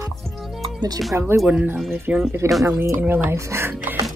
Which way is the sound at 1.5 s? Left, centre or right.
Right.